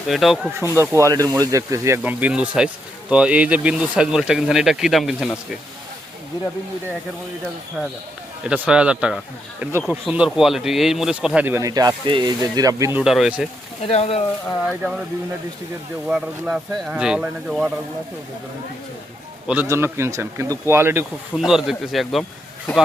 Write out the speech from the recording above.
তো এটাও খুব সুন্দর কোয়ালিটির মরিচ দেখতেছি, একদম বিন্দু সাইজ। তো এই যে বিন্দু সাইজ মরিচটা কিনছেন, এটা কি দাম কিনছেন আজকে? জিরা বিন্দু এটা একের মধ্যে এটা 6000। এটা 6000 টাকা। এটা তো খুব সুন্দর কোয়ালিটি। এই মরিচ কোথায় দিবেন এটা আজকে? এই যে জিরা বিন্দুটা রয়েছে, এটা আমাদের বিভিন্ন ডিস্ট্রিক্টের যে অর্ডারগুলো আছে, অনলাইনে যে অর্ডারগুলো আছে ওদের জন্য কিনছি আর কি। ওদের জন্য কিনছেন, কিন্তু কোয়ালিটি খুব সুন্দর দেখতেছি, একদম শুকানো।